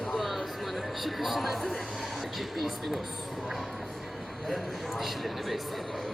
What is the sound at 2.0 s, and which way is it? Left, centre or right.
Speech, centre.